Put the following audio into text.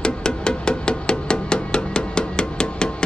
(no speech)